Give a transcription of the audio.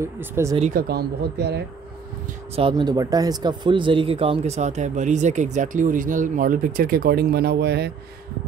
इस पर ज़री का काम बहुत प्यारा है। साथ में दुपट्टा है इसका, फुल ज़री के काम के साथ है। बरीज़ के exactly original model picture के अकॉर्डिंग बना हुआ है।